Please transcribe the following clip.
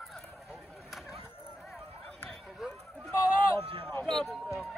Get the ball out.